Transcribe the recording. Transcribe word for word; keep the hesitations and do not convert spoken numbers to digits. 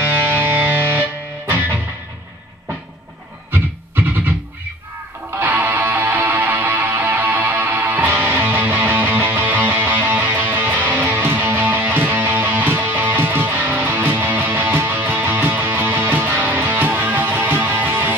(no speech)